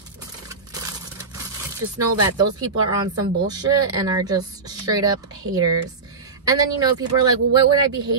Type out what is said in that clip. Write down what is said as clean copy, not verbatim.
Just know that those people are on some bullshit and are just straight up haters. And then, you know, people are like, well, what would I be hating?